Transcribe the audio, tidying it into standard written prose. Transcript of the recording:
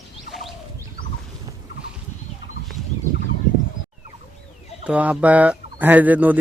তো আব্বা এই যে নদী।